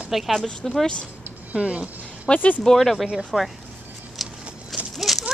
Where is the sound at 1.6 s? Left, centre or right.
Right.